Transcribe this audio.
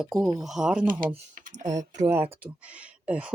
Такого гарного проекту.